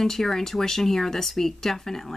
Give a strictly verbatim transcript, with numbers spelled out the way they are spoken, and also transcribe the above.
Into your intuition here this week, definitely.